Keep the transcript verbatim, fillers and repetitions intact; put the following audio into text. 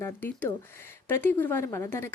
దీంతో ప్రతి గురువారం అన్నదాన.